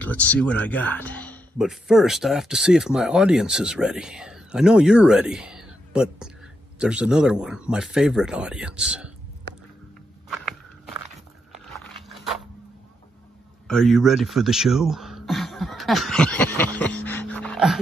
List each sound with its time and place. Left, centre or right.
0.0 s speech: centre
10.2 s walk: centre
11.5 s biting: centre
13.7 s speech: centre